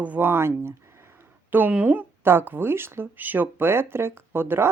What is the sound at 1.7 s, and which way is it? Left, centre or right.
Speech, right.